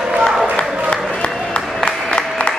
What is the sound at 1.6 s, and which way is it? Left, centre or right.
Music, left.